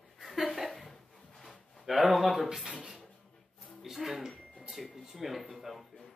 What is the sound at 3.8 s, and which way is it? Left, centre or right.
Speech, centre.